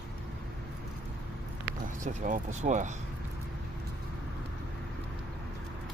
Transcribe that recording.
哎，这条不错呀。